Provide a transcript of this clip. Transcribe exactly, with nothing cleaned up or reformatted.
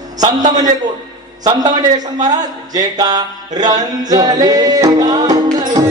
संत म्हणजे कोण? संत म्हणजे यशवंत महाराज, जे का रंजले.